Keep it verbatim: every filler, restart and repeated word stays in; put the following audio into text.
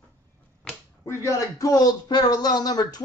We've got a gold parallel number